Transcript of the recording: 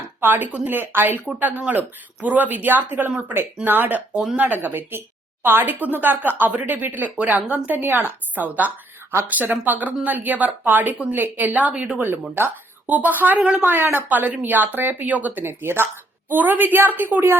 പാടിക്കുന്നിലെ അയൽക്കൂട്ടംഗങ്ങളും പൂർവ്വ വിദ്യാർത്ഥികളും ഉൾപ്പെടെ നാട് ഒന്നടങ്കമെത്തി. പാടിക്കുന്നുകാർക്ക് അവരുടെ വീട്ടിലെ ഒരംഗം തന്നെയാണ് സൗദ. അക്ഷരം പകർന്നു നൽകിയവർ പാടിക്കുന്നിലെ എല്ലാ വീടുകളിലുമുണ്ട്. ഉപഹാരങ്ങളുമായാണ് പലരും യാത്രയയപ്പ് യോഗത്തിനെത്തിയത്. പൂർവ്വ വിദ്യാർത്ഥി കൂടിയായ.